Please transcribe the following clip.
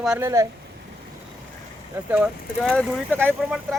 मारलेला आहे रस्त्यावर, त्याच्यामुळे धुळीचं काही प्रमाणात त्रास.